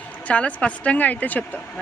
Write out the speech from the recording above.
చాలా స్పష్టంగా అయితే చెప్తాం.